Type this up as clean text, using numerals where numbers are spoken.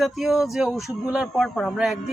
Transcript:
জাতীয় যে ওষুধগুলোর পর পর আমরা একদিন।